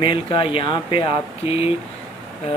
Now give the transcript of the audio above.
का, यहाँ पे आपकी।